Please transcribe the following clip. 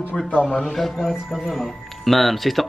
O portão, mano. Não quero ficar nessa casa, não. Mano, vocês estão...